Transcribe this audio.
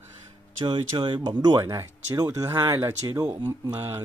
chơi chơi bấm đuổi này. Chế độ thứ hai là chế độ mà.